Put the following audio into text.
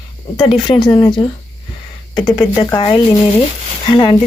ఎంత డిఫరెన్స్ ఉన్నది చూడు. పెద్ద పెద్ద కాయలు తినేది అలాంటి.